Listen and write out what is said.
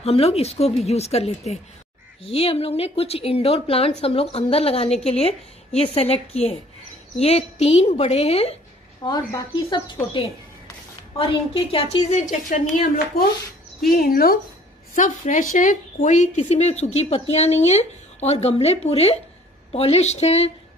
हम लोग इसको भी यूज़ कर लेते हैं। ये हम लोग ने कुछ इंडोर प्लांट्स हम लोग अंदर लगाने के लिए ये सेलेक्ट किए हैं। ये 3 बड़े हैं और बाकी सब छोटे हैं। और इनके क्या चीज़ें चेक करनी है हम लोग को कि इन लोग सब फ्रेश हैं, कोई किसी में सूखी पत्तियां नहीं हैं और गमले पूरे पॉलिश्ड हैं।